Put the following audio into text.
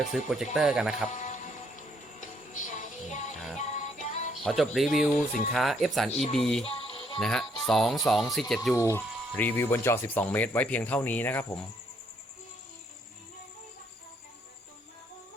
อกซื้อโปรเจคเตอร์กันนะครับ นี่ครับ ขอจบรีวิวสินค้า Epson EB นะฮะ 2247U รีวิวบนจอ 12 เมตร ไว้เพียงเท่านี้นะครับผม